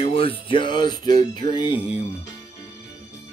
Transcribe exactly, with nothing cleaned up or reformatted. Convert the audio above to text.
It was just a dream.